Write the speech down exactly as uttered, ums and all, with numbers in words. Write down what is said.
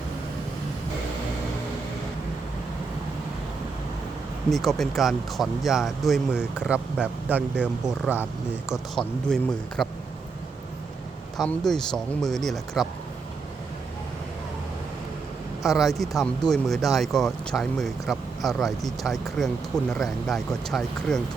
นี่ก็เป็นการถอนหญ้าด้วยมือครับแบบดั้งเดิมโบราณนี่ก็ถอนด้วยมือครับ ทำด้วยสองมือนี่แหละครับ อะไรที่ทำด้วยมือได้ก็ใช้มือครับอะไรที่ใช้เครื่องทุ่นแรงได้ก็ใช้เครื่อง